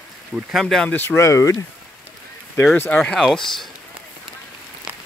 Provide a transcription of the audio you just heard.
We would come down this road. There's our house.